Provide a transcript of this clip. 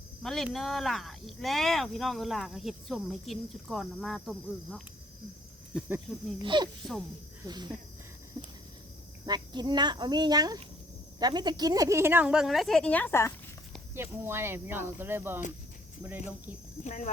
มาเล่นเนอล่ะอีกแล้วพี่น้องเออล่ะก็เห็ดส้มให้กินชุดก่อนนะมาต้มอึ่งเนาะ ชุดนี้มักส้มชุดนี้ มักกินนะเอามีหยัง ก็มีแต่กินให้พี่ให้น้องเบิ่งแล้วสิเฮ็ดอีหยังซะ เจ็บหัวเลยพี่น้องก็เลยบ่ได้ลงคลิป แม่นบ่